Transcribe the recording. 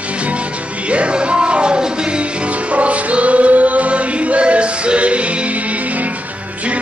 Yeah, we haul the beans across the USA.